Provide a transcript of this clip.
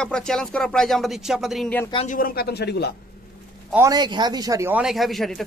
পুরো চ্যালেঞ্জ করার প্রাইস আমরা দিচ্ছি আপনাদের ইন্ডিয়ান কাঞ্জিবরম কাতান শাড়িগুলা। অনেক হেভি শাড়ি, অনেক হেভি শাড়ি। এটা।